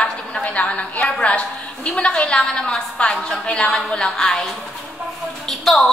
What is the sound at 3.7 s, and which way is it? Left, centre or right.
A woman's voice, centre.